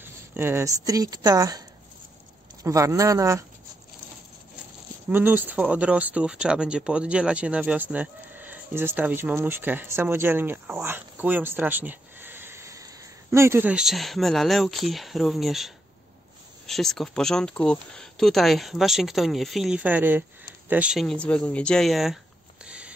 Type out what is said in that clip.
Stricta, Varnana. Mnóstwo odrostów, trzeba będzie pooddzielać je na wiosnę i zostawić mamuśkę samodzielnie. Ała, kują strasznie. No i tutaj jeszcze melaleuki, również wszystko w porządku. Tutaj w Waszyngtonie filifery, też się nic złego nie dzieje.